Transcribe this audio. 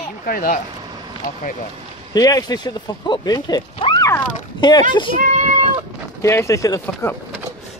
You carry that. I'll carry it back. He actually shut the fuck up, didn't he? Wow! He actually shut the fuck up.